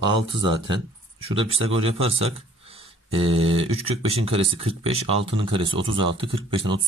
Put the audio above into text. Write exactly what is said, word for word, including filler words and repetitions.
altı zaten. Şurada Pisagor yaparsak e, üç kök beşin karesi kırk beş, altının karesi otuz altı, kırk beşten otuz.